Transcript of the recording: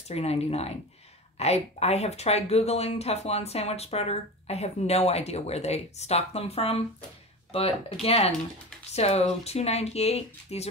$3.99. I have tried Googling Teflon sandwich spreader. I have no idea where they stock them from. But again, so $2.98, these